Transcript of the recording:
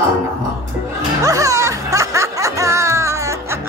No.